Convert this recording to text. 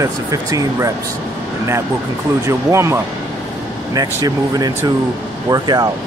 Sets of 15 reps, and that will conclude your warm-up. Next, you're moving into workout.